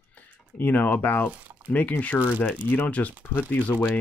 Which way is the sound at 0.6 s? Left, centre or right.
Left.